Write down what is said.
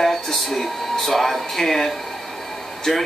Back to sleep so I can't journey.